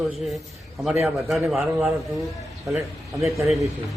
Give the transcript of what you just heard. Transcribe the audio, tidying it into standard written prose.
છે. અમારે આ બધાને વારંવાર અમે કરેલી છે.